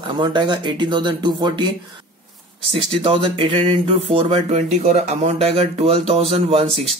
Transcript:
Amount आएगा 18,240। 60,800 into 4/20 करो, amount आएगा 12,160।